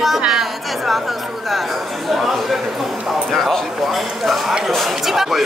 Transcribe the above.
这是比较特殊的。好。